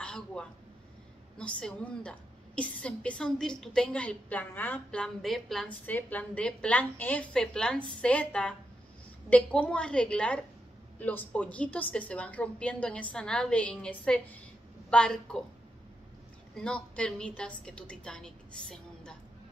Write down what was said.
Agua no se hunda. Y si se empieza a hundir, tú tengas el plan A, plan B, plan C, plan D, plan F, plan Z, de cómo arreglar los hoyitos que se van rompiendo en esa nave, en ese barco. No permitas que tu Titanic se hunda.